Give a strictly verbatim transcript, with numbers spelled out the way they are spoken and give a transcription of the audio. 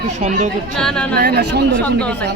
সন্দেহ করছে? না না না, না, সন্দেহ সন্দেহ নাই।